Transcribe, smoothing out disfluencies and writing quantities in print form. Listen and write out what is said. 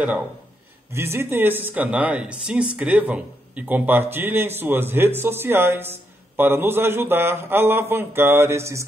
Geral. Visitem esses canais, se inscrevam e compartilhem suas redes sociais para nos ajudar a alavancar esses.